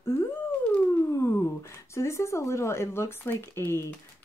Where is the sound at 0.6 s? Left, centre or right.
Left.